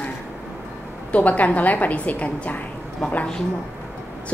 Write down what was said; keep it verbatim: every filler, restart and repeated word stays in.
ตัวประกันตอนแรกปฏิเสธการจ่ายบอกล้างทั้งหมด